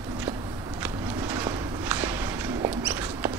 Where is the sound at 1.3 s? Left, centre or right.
Centre.